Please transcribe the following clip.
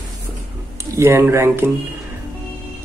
Ian Rankin.